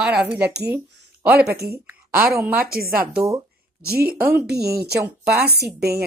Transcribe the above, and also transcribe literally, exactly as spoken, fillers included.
Maravilha aqui. Olha para aqui, aromatizador de ambiente, é um passe bem.